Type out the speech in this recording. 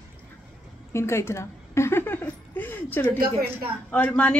इनका इतना। चलो ठीक है। और माने।